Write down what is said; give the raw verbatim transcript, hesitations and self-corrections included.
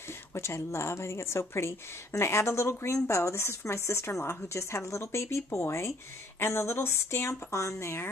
which I love. I think it's so pretty. And I add a little green bow. This is for my sister-in-law who just had a little baby boy. And the little stamp on there.